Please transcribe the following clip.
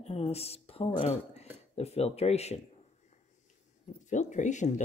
Us pull out the filtration. The filtration